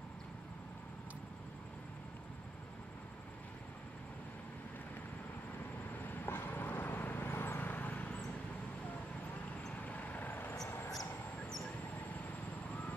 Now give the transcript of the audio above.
(no speech)